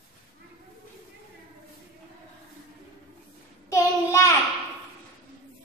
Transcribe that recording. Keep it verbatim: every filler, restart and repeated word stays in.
Ten lakh.